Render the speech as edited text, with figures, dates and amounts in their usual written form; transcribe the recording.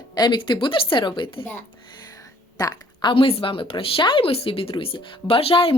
Емік, ти будеш це робити? Да. Так, а ми з вами прощаємось, любі друзі. Бажаємо.